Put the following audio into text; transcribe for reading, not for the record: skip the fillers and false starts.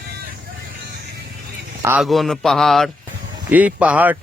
আগুন পাহাড়। এই পাহাড়।